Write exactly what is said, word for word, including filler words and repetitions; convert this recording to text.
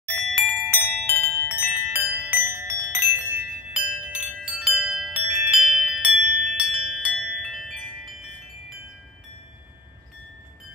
(no speech)